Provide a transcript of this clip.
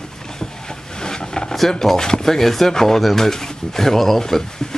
Simple. The thing is simple, and then it won't open.